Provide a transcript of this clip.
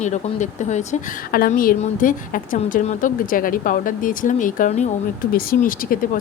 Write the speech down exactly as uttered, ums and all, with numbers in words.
এরকম দেখতে হয়েছে। আর আমি এর মধ্যে এক চামচের মতো জ্যাগারি পাউডার দিয়েছিলাম, এই কারণেই ওম একটু বেশি মিষ্টি খেতে।